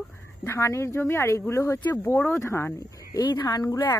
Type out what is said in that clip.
ধানের জমি, আর এগুলো হচ্ছে বোরো ধান। এই ধানগুলো।